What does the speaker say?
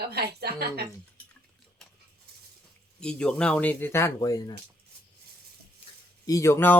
กับไผจ้า อีหยวกเน่านี่ที่ท่านข่อยนะ อีหยวกเน่า